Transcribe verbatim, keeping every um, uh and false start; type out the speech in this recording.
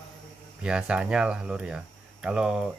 Biasanya lah lur ya. Kalau